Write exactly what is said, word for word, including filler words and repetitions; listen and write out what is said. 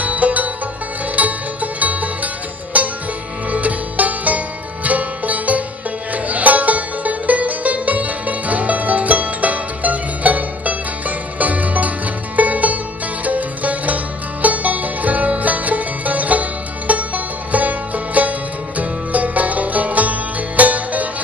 (no speech)